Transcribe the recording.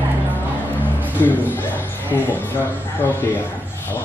คือครูผมก็โอเคอะแต่ว่า